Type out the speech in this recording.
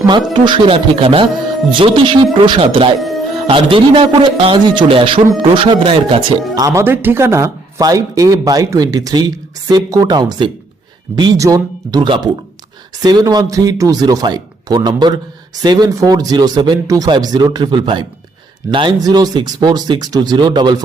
মাত্র সেরা ঠিকানা জ্যোতিষী প্রসাদ রায়। আর দেরি না করে আজই চলে আসুন প্রসাদ রায়ের কাছে। আমাদের ঠিকানা 5A/23, Sepco Township, B Zone, Durgapur 713205। Phone number 7407250555, 90646204।